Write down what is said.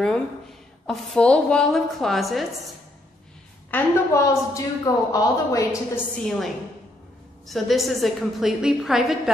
Room, a full wall of closets, and the walls do go all the way to the ceiling. So this is a completely private